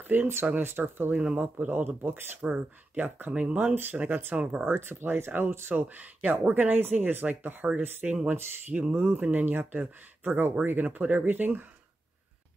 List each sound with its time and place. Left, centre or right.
0.0 s speech: right
0.6 s speech: right
1.2 s speech: right
1.7 s speech: right
2.4 s speech: right
2.9 s speech: right
3.3 s speech: right
3.5 s speech: right
4.4 s speech: centre
4.6 s speech: right
5.8 s speech: right
8.7 s speech: centre
9.1 s speech: right